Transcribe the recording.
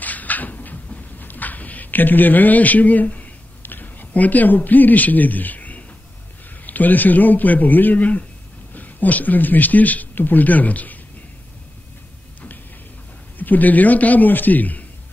Και τη διαβεβαίωσή μου ότι έχω πλήρη συνείδηση των ευθυνών που επομίζομαι ως ρυθμιστής του πολιτεύματος. Υπό την ιδιότητά μου αυτή.